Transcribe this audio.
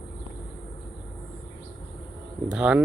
ধান।